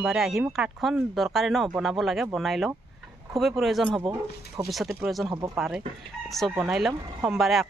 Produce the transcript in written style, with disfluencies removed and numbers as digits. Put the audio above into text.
সোমবাৰে আহিম। কাৰ্ডখন দৰকাৰী ন, বনাব লাগে, বনাই লওঁ। খুবেই প্ৰয়োজন হ'ব, ভৱিষ্যতে প্ৰয়োজন হ'ব পাৰে। চ' বনাই ল'ম সোমবাৰে।